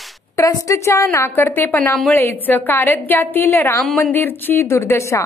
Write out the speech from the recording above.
ट्रस्टच्या नाकर्तेपणामुळेच कारदग्यातील राम मंदिरची दुर्दशा.